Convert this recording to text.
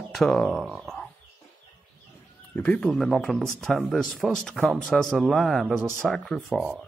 You people may not understand this. First comes as a lamb, as a sacrifice.